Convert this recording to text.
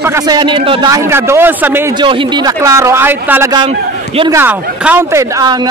Napakasaya nito dahil nga doon sa medyo hindi na klaro ay talagang yun nga, counted ang